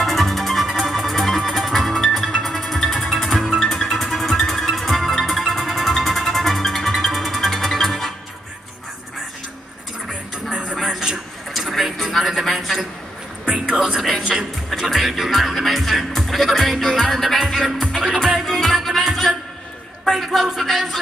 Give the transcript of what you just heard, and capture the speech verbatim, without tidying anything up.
Pay close attention. Pay close attention. Pay close attention.